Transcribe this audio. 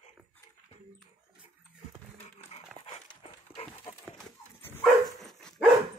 (no speech)